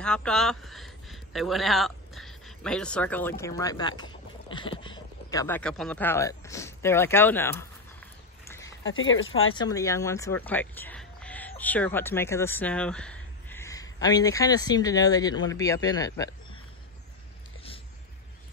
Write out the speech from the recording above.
Hopped off, they went out, made a circle, and came right back. Got back up on the pallet. They were like, oh no. I figured it was probably some of the young ones who weren't quite sure what to make of the snow. I mean, they kind of seemed to know they didn't want to be up in it, but.